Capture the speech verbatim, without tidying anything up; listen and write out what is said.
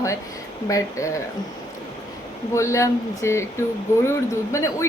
হয়, বাট বললাম যে একটু গরুর দুধ, মানে ওই।